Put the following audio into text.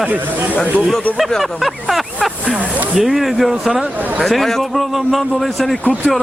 Ben dobra dobra bir adamım. Yemin ediyorum sana senin dobralığından dolayı seni kutluyorum.